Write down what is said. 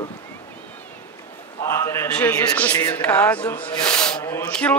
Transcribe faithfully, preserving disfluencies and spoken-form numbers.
Jesus crucificado. Que